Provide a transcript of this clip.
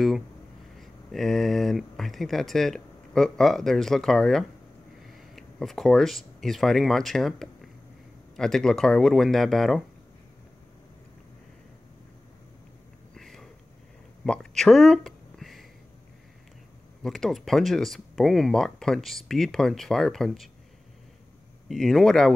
And I think that's it. Oh, there's Lucario. Of course, he's fighting Machamp. I think Lucario would win that battle. Machamp! Look at those punches. Boom, Mach Punch, Speed Punch, Fire Punch. You know what I